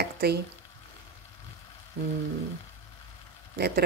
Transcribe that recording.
Лекції. Не.